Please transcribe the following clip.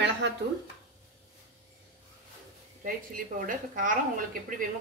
மிளகாத்தூள், dry chilli powder. காரம் உங்களுக்கு எப்படி வேணுமோ.